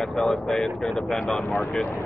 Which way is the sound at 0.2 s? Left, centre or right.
Centre.